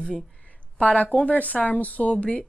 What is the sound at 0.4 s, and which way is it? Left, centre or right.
Speech, left.